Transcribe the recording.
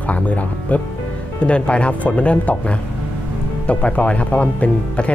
ขวามือเราครับปุ๊บ เดินไปนะครับฝนมันเริ่มตกนะ ตกปล่อยๆนะครับเพราะว่ามันเป็นประเทศ